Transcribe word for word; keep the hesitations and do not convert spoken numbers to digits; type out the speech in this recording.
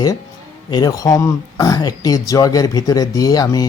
এরকম একটি জগের ভিতরে দিয়ে আমি।